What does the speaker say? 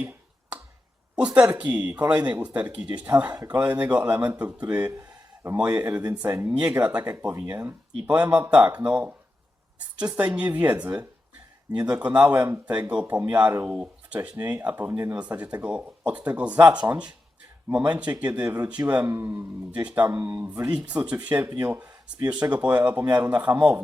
Usterki, kolejnej usterki gdzieś tam, kolejnego elementu, który w mojej R1 nie gra tak, jak powinien. I powiem Wam tak, no z czystej niewiedzy nie dokonałem tego pomiaru wcześniej, a powinienem w zasadzie od tego zacząć. W momencie, kiedy wróciłem gdzieś tam w lipcu czy w sierpniu z pierwszego pomiaru na hamowni.